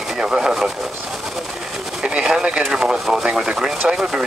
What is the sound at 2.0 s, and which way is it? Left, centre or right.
Speech, centre.